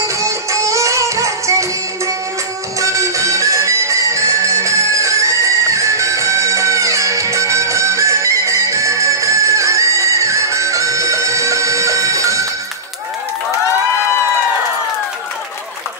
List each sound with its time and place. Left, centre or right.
0.0 s music: right